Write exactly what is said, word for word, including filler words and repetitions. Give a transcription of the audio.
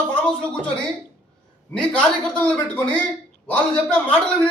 Farm house లో కూర్చొని నీ కార్యకర్తలను పెట్టుకొని వాళ్ళు చెప్పే మాటలు.